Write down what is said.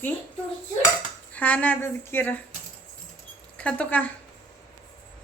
हा ना, दूध खीर खातो का?